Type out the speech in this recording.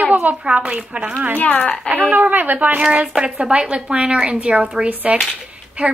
What we'll probably put on. Yeah. I don't know where my lip liner is, but it's the Bite Lip Liner in 036. Paired